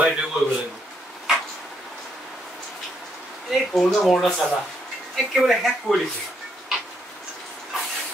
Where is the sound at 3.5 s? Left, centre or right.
Centre.